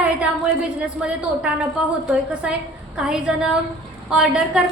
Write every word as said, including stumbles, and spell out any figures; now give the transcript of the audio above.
आहे, त्यामुळे बिझनेसमध्ये तोटा नफा होतोय. कसं आहे, काही जण ऑर्डर करतात.